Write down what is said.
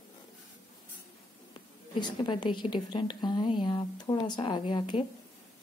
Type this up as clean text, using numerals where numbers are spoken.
इसके बाद देखिए डिफरेंट कहाँ है, यहाँ आप थोड़ा सा आगे आके।